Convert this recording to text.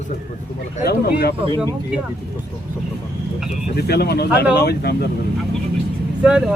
तुम्हाला काय? जाऊ ना उद्या आपण. म्हणजे त्याला म्हणा झाडं लावायची थांब जरा. सर.